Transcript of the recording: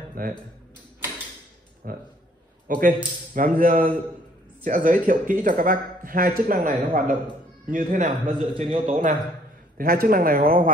Đấy. Đấy. Ok, và bây giờ sẽ giới thiệu kỹ cho các bác hai chức năng này nó hoạt động như thế nào, nó dựa trên yếu tố nào. Thì hai chức năng này nó hoạt